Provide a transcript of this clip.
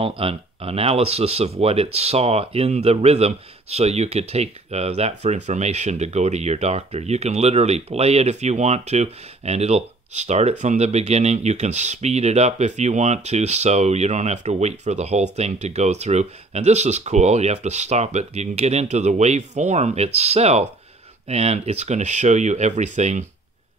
An analysis of what it saw in the rhythm, so you could take that for information to go to your doctor. You can literally play it if you want to, and it'll start it from the beginning. You can speed it up if you want to, so you don't have to wait for the whole thing to go through. And this is cool. You have to stop it. You can get into the waveform itself, and it's going to show you everything.